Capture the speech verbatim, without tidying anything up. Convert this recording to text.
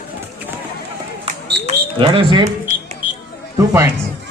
Raider safe two points.